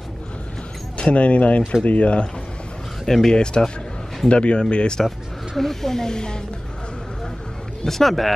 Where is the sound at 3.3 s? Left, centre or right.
Left.